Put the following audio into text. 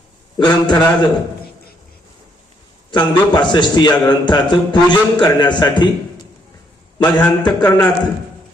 ग्रंथराज चांगदेव पासष्टी या ग्रंथाचं पूजन करण्यासाठी माझ्या अंतःकरणात.